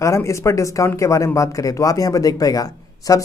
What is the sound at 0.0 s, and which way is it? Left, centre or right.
Speech, left.